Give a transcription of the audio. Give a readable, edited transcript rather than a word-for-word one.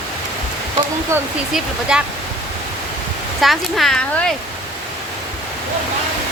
6 โมงเคิ่ง 40 แล้วบ่จัก 35 เฮ้ย